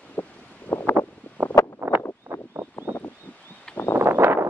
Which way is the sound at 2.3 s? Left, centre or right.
Right.